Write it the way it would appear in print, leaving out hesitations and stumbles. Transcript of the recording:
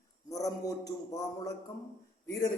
மரம் போற்றும் பாமுழக்கம், வீரர்.